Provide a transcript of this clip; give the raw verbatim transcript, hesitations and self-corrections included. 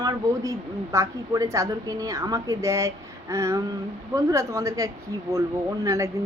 আমার বৌদি বাকি করে চাদর কিনে আমাকে দেয়। বন্ধুরা, তোমাদেরকে আর কী বলবো, অন্য একদিন।